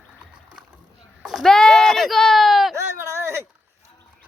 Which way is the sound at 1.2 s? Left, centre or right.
Centre.